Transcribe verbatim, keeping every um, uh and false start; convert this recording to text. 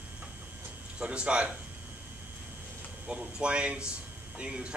So I just got multiple planes. You can